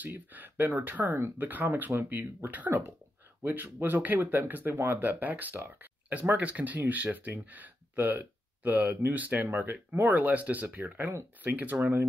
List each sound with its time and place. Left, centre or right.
0.0 s speech: right